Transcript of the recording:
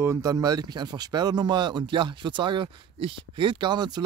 Und dann melde ich mich einfach später nochmal. Und ja, ich würde sagen, ich rede gar nicht so